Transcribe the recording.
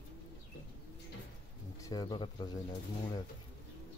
الكتابة غترجع لهاد مولاتها.